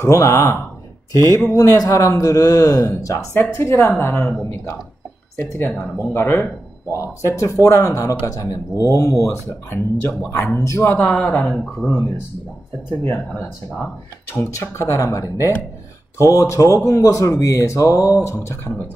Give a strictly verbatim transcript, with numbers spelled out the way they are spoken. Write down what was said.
그러나 대부분의 사람들은, 자, settle이라는 단어는 뭡니까? settle이라는 단어, 뭔가를 뭐 settle for라는 단어까지 하면 무엇 무엇을 안정, 뭐 안주하다라는 그런 의미를 씁니다. settle이라는 단어 자체가 정착하다란 말인데 더 적은 것을 위해서 정착하는 거예요.